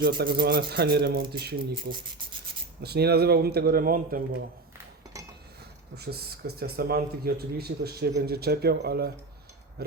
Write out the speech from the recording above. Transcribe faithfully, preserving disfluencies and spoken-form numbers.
O tak zwane tanie remonty silników. Znaczy nie nazywałbym tego remontem, bo to już jest kwestia semantyki, oczywiście ktoś się będzie czepiał, ale.